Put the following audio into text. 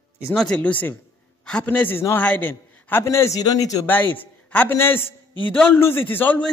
It's not elusive. Happiness is not hiding. Happiness, you don't need to buy it. Happiness, you don't lose it. It's always